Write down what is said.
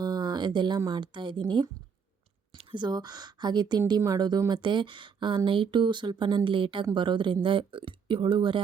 ಇದೆಲ್ಲ ಮಾಡ್ತಾಯಿದ್ದೀನಿ. ಸೊ ಹಾಗೆ ತಿಂಡಿ ಮಾಡೋದು ಮತ್ತು ನೈಟು ಸ್ವಲ್ಪ ನಾನು ಲೇಟಾಗಿ ಬರೋದ್ರಿಂದ 7:30.